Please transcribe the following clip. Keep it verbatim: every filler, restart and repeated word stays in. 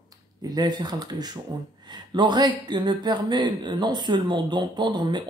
L'oreille nous permet non seulement d'entendre, mais.